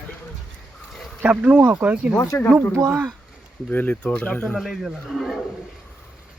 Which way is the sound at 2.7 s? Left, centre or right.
Right.